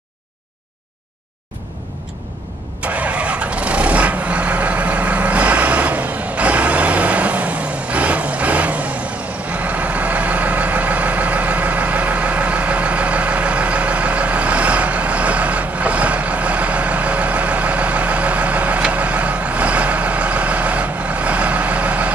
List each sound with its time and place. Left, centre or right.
2.8 s vehicle: right